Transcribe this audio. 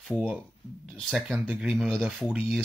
for second degree murder, 40 years.